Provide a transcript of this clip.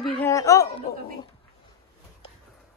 भी है। ओ।